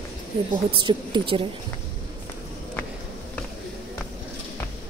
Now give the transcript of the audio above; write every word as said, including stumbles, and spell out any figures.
ये बहुत strict teacher है।